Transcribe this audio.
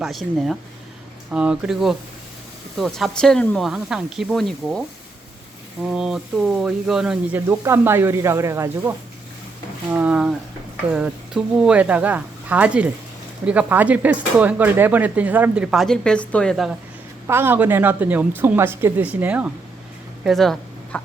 맛있네요. 그리고 또 잡채는 뭐 항상 기본이고, 또 이거는 이제 녹간마요리라 그래가지고, 그 두부에다가 바질, 우리가 바질 페스토 한 걸 내보냈더니 사람들이 바질 페스토에다가 빵하고 내놨더니 엄청 맛있게 드시네요. 그래서